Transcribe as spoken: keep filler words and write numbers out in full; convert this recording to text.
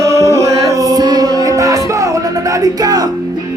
Itaas mo kung nananalig ka!